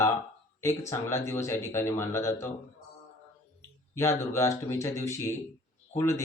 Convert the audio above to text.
एक चांगला दिवस या ठिकाणी मानला जातो. या दुर्गाष्टमीच्या दिवशी कुलदेवी.